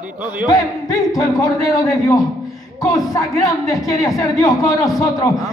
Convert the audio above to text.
Bendito el Cordero de Dios. Cosas grandes quiere hacer Dios con nosotros.